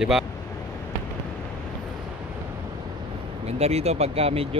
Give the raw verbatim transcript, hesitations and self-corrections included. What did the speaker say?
Diba? Ganda rito pagka medyo